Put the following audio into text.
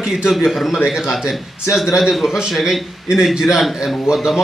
Etoobiya xornimada ay ka qaateen. Sidaas daraaddeed wuxuu sheegay inay jiraan wadamo.